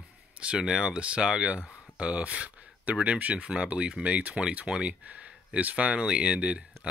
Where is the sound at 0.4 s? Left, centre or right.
Centre.